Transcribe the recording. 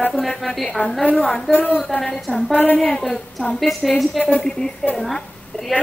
తనకున్నటువంటి అన్నలు అందరూ తనని చంపాలని చంపే స్టేజ్కి ఎక్కడికి తీసుకెళ్ళినా రియల్.